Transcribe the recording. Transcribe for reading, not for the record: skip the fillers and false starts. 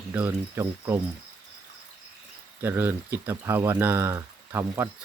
เดินจงกรม เจริญจิตภาวนาทำวัด